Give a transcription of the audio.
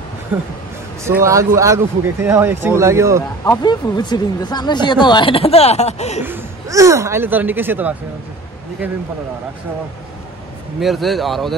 सो आगो फुकेको थिएँ, अब एकछिनको लागि हो। आफै फुपू छिरिन्छ, सानो सेतो भएन त। अहिले तर निकै सेतो भएको छ, निकै पिम्पलहरू हराएको छ। मेरो चाहिँ हराउँदैन।